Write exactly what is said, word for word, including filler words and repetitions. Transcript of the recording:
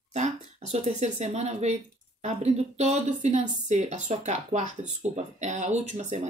tá? A sua terceira semana veio abrindo todo o financeiro, a sua quarta, desculpa, é a última semana.